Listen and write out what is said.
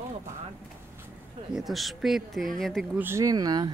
Για το σπίτι, για την κουζίνα.